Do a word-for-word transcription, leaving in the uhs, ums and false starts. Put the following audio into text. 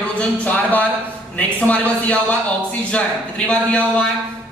Hydrogen चार बार। Next हमारे पास दिया हुआ है ऑक्सीजन, कितनी बार दिया हुआ है?